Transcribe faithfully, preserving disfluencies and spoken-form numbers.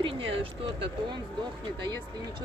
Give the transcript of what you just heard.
Внутреннее что-то, то он сдохнет, а если ничего.